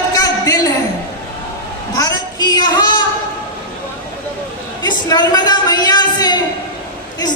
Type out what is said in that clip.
का दिल है। भारत की यहाँ इस नर्मदा मैया से, इस।